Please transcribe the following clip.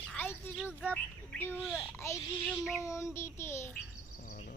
I did moom diti. Voilà.